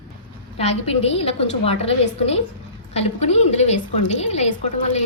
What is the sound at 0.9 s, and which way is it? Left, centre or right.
Speech, centre.